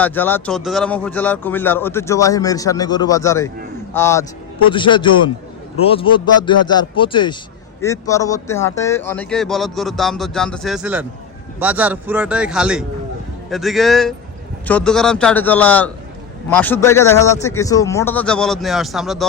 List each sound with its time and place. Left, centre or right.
0.0 s a man's voice: centre